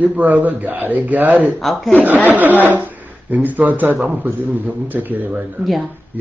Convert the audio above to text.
Brother. Got it, got it. Okay, got it, brother. Let me start typing. I'm gonna put it. Let me take care of that right now. Yeah.